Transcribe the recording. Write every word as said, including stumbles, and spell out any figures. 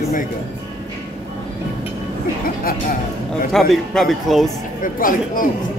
Jamaica. Uh, probably, probably close. Probably close.